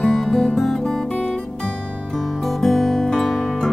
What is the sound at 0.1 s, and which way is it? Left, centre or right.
Music, centre.